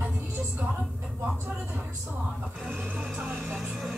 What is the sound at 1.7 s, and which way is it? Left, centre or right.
Speech, right.